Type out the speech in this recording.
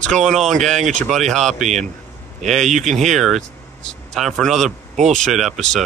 What's going on, gang? It's your buddy Hoppy, and yeah, you can hear it's time for another bullshit episode.